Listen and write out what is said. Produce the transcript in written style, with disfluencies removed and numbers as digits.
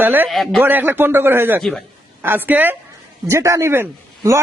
তাহলে গড়ে 1,15,000 করে হয়ে যাক। জি ভাই। আজকে যেটা নিবেন।